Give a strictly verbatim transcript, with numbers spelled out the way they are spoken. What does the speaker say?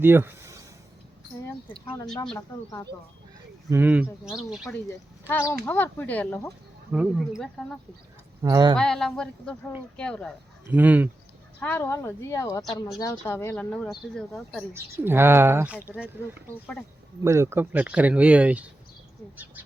દ્યો. એમ છે ઠાવડા બામડા કરું ત્યાં તો હમ હરવું પડી જાય. હા, આમ હવાર પીડે એટલે હો. હમ. બધું બેઠા નથી. હા. પાયેલા વળી તો થોડું કેવરાવે. હમ. સારું, હાલો જી આવો. અત્યારમાં જાવ તો વહેલા નવરા થઈ જાવ તો આવતા રહીએ. હા. થાય તો રાત રોજ થવું પડે. બધું કમ્પ્લીટ કરીને વહી આવીશ.